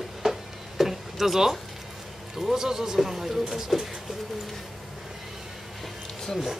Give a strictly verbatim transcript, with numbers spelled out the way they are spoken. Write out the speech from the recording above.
どうぞどうぞどうぞ考えてください。